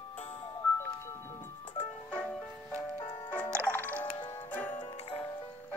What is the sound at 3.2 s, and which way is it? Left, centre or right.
Music, left.